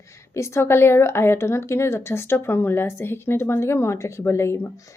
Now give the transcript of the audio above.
পৃষ্ঠকালি আৰু আয়তনত কিন্তু যথেষ্ট ফৰ্মুলা আছে, সেইখিনি তোমালোকে মনত ৰাখিব লাগিব।